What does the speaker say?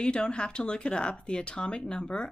You don't have to look it up. The atomic number